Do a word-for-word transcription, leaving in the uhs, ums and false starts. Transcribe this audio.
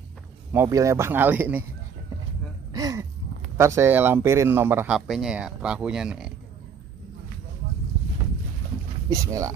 Mobilnya Bang Ali nih. Ntar saya lampirin nomor H P-nya ya, perahunya nih. Bismillah.